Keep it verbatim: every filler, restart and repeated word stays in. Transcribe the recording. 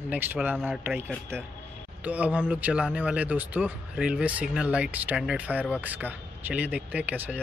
Next वाला अनार try करते हैं। तो अब हम लोग चलाने वाले हैं दोस्तों railway signal light standard fireworks का। चलिए देखते हैं कैसा।